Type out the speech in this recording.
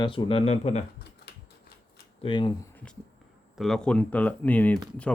สูตรนั้นนั่นเพื่อนนะ ตัวเอง แต่ละคนแต่ละนี่ชอบ